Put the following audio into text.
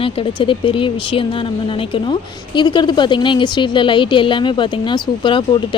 கிடைச்சதே பெரிய விஷயம் தான் நம்ம நினைக்கணும். இதுக்கடுத்து பார்த்திங்கன்னா எங்கள் ஸ்ட்ரீட்டில் லைட் எல்லாமே பார்த்திங்கன்னா சூப்பராக போட்டுட்டாங்க.